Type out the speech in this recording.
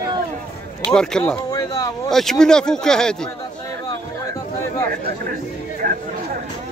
تبارك الله. اش من افوكا هادي؟